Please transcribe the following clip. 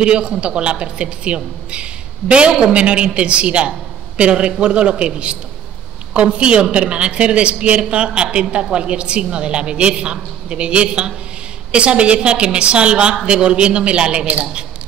Junto con la percepción. Veo con menor intensidad, pero recuerdo lo que he visto. Confío en permanecer despierta, atenta a cualquier signo de la belleza, de belleza, esa belleza que me salva devolviéndome la levedad.